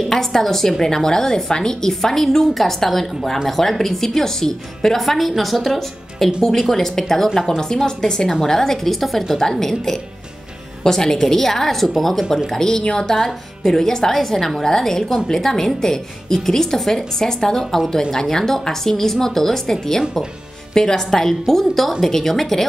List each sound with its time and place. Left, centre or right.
0.1 s a woman's voice: centre
12.4 s a woman's voice: centre